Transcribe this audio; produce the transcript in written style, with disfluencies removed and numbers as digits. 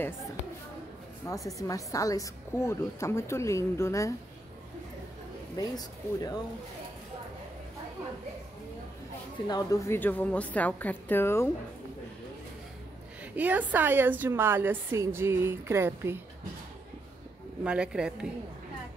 Essa. Nossa, esse marsala escuro tá muito lindo, né? Bem escurão. No final do vídeo eu vou mostrar o cartão. E as saias de malha, assim, de crepe? Malha crepe.